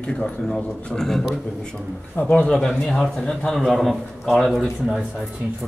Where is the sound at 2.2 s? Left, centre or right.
Left.